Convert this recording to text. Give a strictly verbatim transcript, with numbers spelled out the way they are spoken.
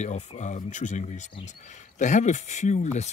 Of um, choosing these ones. They have a few less.